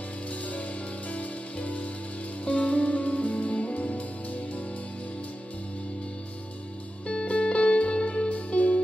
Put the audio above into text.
(no speech)